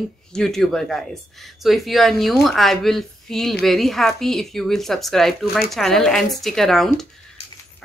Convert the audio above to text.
YouTuber, guys. So if you are new, I will feel very happy if you will subscribe to my channel and stick around.